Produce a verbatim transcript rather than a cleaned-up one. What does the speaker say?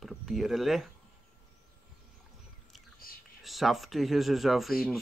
Probierle. Saftig ist es auf jeden